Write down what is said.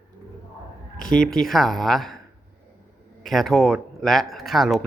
คีบที่ขา แคโทดและขาลบ